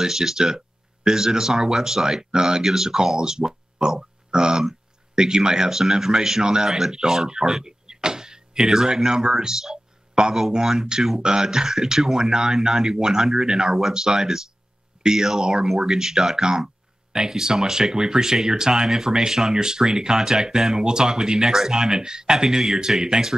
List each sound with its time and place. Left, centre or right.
0.0 s speech: centre